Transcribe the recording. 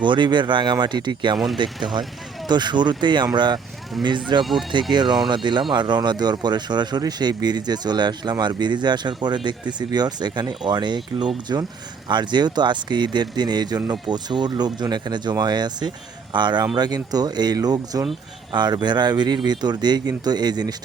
গরিবের রাঙামাটিটি কেমন দেখতে হয়। তো শুরুতেই আমরা মির্জাপুর থেকে রওনা দিলাম, আর রওনা দেওয়ার পরে সরাসরি সেই ব্রিজে চলে আসলাম। আর ব্রিজে আসার পরে দেখতেছি ভিউয়ার্স এখানে অনেক লোকজন, আর যেহেতু আজকে ঈদের দিন এই জন্য প্রচুর লোকজন এখানে জমা হয়ে আছে। আর আমরা কিন্তু এই লোকজন আর ভেড়াভেড়ির ভিতর দিয়েই কিন্তু এই জিনিসটা।